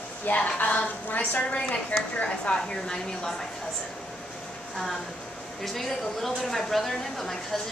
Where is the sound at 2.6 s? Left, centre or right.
Centre.